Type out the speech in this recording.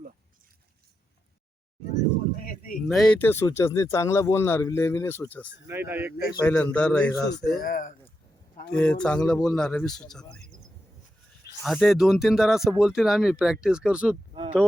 नाही, ते सुचत नाही. चांगला बोलणार लय नाही सुचत. पहिल्यांदा राहील असते ते, चांगलं बोलणार बी सुचत नाही. हा, ते दोन तीन तर असं बोलतील, आम्ही प्रॅक्टिस करसू. तो.